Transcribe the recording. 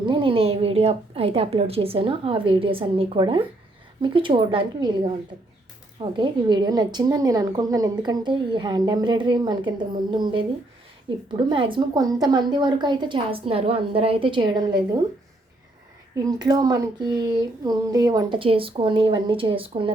నేను ఏ వీడియో అయితే అప్లోడ్ చేశానో ఆ వీడియోస్ అన్నీ కూడా మీకు చూడడానికి వీలుగా ఉంటుంది. ఓకే, ఈ వీడియో నచ్చిందని నేను అనుకుంటున్నాను. ఎందుకంటే ఈ హ్యాండ్ ఎంబ్రాయిడరీ మనకి ఇంతకు ముందు ఉండేది, ఇప్పుడు మ్యాక్సిమం కొంతమంది వరకు అయితే చేస్తున్నారు, అందరూ అయితే చేయడం లేదు. ఇంట్లో మనకి ఉండి వంట చేసుకొని ఇవన్నీ చేసుకున్న.